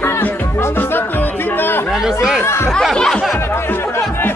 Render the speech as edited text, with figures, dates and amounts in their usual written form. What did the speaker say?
¿Dónde está tu cita? Ya no sé.